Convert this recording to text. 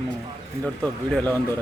ఇంతటితో వీడియో ఎలా ఉందో.